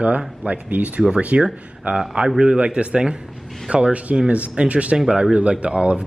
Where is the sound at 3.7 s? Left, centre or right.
Right.